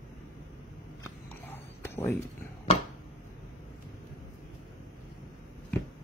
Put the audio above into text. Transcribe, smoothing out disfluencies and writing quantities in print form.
Plate.